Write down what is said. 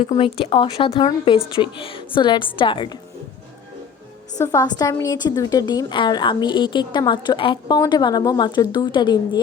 এরকম একটি অসাধারণ pastry. So let's start. So first time নিয়েছি দুইটা ডিম, আর আমি এই কেকটা মাত্র 1 পাউন্ডে বানাবো, মাত্র দুইটা ডিম দিয়ে।